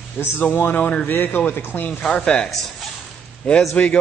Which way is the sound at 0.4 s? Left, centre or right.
Left.